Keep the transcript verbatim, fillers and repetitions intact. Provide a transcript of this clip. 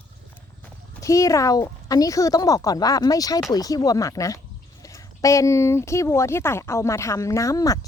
ที่เราอันนี้คือต้องบอกก่อนว่าไม่ใช่ปุ๋ยขี้วัวหมักนะ เป็นขี้วัวที่ต่ายเอามาทำน้ำหมัก